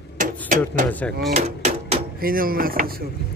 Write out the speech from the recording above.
34 08. Qiynalmasin shu.